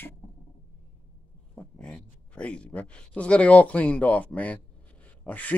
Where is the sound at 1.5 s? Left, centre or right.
Centre.